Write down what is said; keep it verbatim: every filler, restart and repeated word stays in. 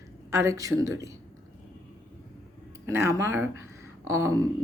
আরেক সুন্দরী। মানে আমার।